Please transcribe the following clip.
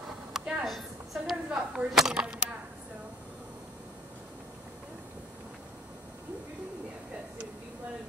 Yeah, it's sometimes about forging your own path, so. Yeah. You're taking the MCAT soon. Do you plan on